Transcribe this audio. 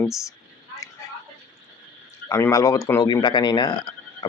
আমি মাল বাবদ কোনো অগ্রিম টাকা নিই না।